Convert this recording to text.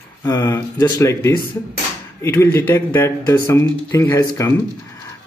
Just like this. It will detect that the something has come.